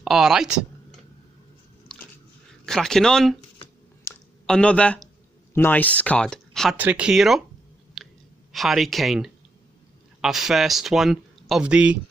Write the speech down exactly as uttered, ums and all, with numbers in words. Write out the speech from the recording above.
All right. Cracking on. Another nice card. Hat-trick hero, Harry Kane. Our first one of the